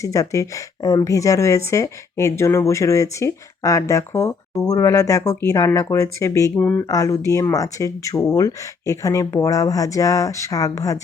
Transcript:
যাতে ভেজা রয়েছে, এর জন্য বসে রয়েছি। আর দেখো দুপুরবেলা দেখো কি রান্না করেছে, বেগুন আলু দিয়ে মাছের ঝোল, এখানে বড়া ভাজা, শাক ভাজা।